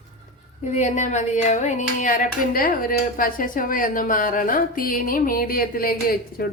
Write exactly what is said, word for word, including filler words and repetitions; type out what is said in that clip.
ഇത് തന്നെ മതിയാവും. ഇനി ഈ അരപ്പിന്റെ ഒരു പശചുവയൊന്ന് മാറണം. തീ ഇനി മീഡിയത്തിലേക്ക് വെച്ച്.